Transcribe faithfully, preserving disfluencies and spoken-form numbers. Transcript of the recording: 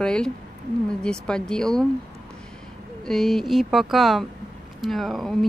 Мы здесь по делу. И, и пока у меня